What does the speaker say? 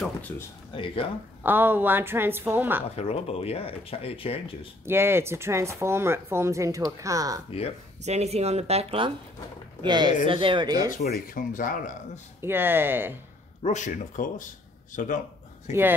Doctors. There you go. Oh, transformer. Like a robo, yeah. It changes. Yeah, it's a transformer. It forms into a car. Yep. Is there anything on the back, love? Yeah, so there it is. That's where he comes out as. Yeah. Russian, of course. So don't think